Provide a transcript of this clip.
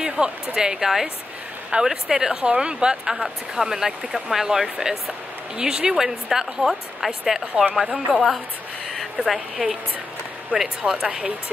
Hot today, guys. I would have stayed at home, but I had to come and like pick up my loafers. Usually when it's that hot, I stay at home. I don't go out because I hate when it's hot. I hate it.